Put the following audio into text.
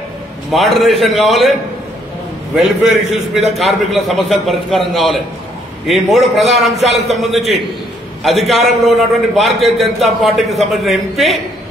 Modernisation కావాలి, welfare issues మీద కార్మికుల సమస్యల పరిష్కారం కావాలి. ఈ మూడు ప్రధాన అంశాలకు సంబంధించి అధికారంలో ఉన్నటువంటి భారతీయ జనతా పార్టీకి సంబంధించిన ఎంపీ.